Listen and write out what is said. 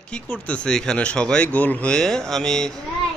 কি করতেছে এখানে সবাই গোল হয়ে? আমি।